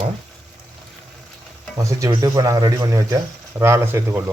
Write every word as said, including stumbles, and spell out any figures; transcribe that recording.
மசிச்சு விட்டு இப்போ நாங்கள் ரெடி பண்ணி வச்ச இறாலை சேர்த்துக்கொள்வோம்.